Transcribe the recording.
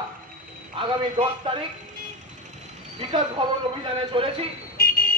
আগামী 10 তারিখ বিকাশ ভবন অভিযানে চলেছি।